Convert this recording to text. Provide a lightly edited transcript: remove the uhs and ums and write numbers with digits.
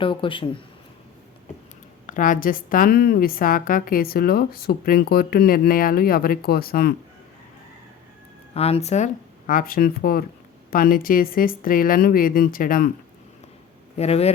Question, Rajasthan Visakha కేసులో supreme court నిర్ణయాలు ఎవరి కోసం? ఆన్సర్ ఆప్షన్ 4, పనిచేసే స్త్రీలను వేధించడం. 20.